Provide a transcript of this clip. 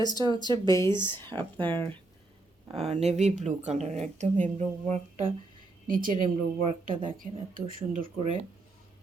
ড্রেসটা হচ্ছে বেজ আপনার navy blue colour, একদম এমব্রো ওয়ার্কটা, নিচের এমব্রো ওয়ার্কটা দেখেন এত সুন্দর করে।